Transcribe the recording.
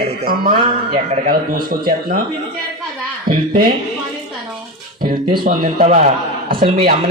అమ్మా. ఎక్కడికల్లా దూసుకొచ్చేస్తున్నావు? పిలిచారు కదా. పిలితే స్పందిస్తావా? అసలు మీ అమ్మ.